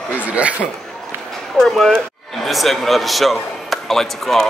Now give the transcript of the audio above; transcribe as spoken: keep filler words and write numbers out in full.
Easy though. Where am I at? In this segment of the show, I like to call.